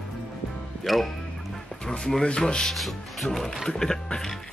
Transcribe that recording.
やろう。プラスのネジ回し、ちょっと待って。